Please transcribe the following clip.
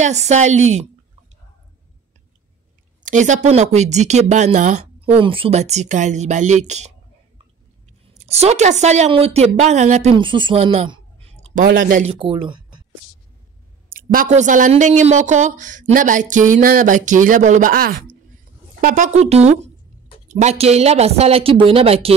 Asali eza mpona koéduquer bana oyo mosusu batikali baleki. Soki asali yango te, bana na mpe mosusu wana baolanda likolo, bakozala ndenge moko na bakeina na bakeila, baloba: "Ah, papa kutu bakeila basalaki boye na bakei."